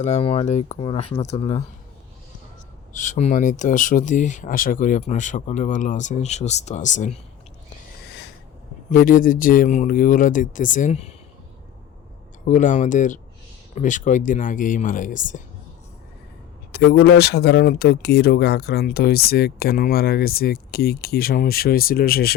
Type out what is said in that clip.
আসসালামু আলাইকুম রহমতুল্লাহ। সম্মানিত শ্রুতি, আশা করি আপনারা সকলে ভালো আছেন, সুস্থ আছেন। ভিডিওতে যে মুরগিগুলো দেখতেছেন ওগুলো আমাদের বেশ কয়েকদিন আগেই মারা গেছে। তো এগুলো সাধারণত কী রোগে আক্রান্ত হয়েছে, কেন মারা গেছে, কি কি সমস্যা হয়েছিল সে।